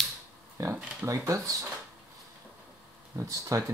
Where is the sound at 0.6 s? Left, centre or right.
Right.